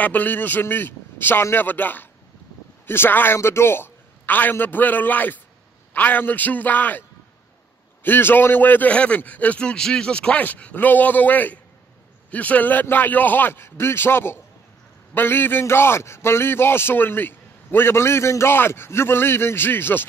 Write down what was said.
That believes in me shall never die. He said, I am the door. I am the bread of life. I am the true vine. He's the only way to heaven is through Jesus Christ. No other way. He said, let not your heart be troubled. Believe in God. Believe also in me. When you believe in God, you believe in Jesus.